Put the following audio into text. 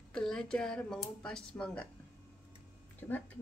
Belajar mengupas mangga. Coba.